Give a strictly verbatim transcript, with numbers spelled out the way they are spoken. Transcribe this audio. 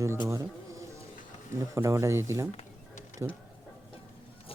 উল্টো মারো, ফোঁটা ফোঁটা দিয়ে দিলাম একটু।